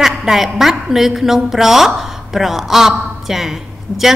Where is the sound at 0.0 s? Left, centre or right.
Centre.